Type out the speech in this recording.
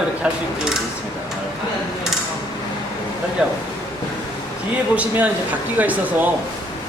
이렇게 할 수 있게 되어 있습니다. 이렇게 편리하고 뒤에 보시면 이제 바퀴가 있어서.